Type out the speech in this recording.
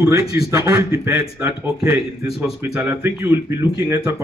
Register all the births that occur in this hospital. I think you will be looking at about